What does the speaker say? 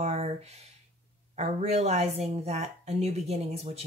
are realizing that a new beginning is what you